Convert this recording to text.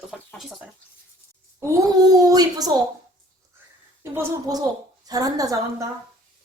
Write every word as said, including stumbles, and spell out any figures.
손 안 씻었어요. 오, 이쁘소. 이쁘소, 보소. 잘한다, 잘한다.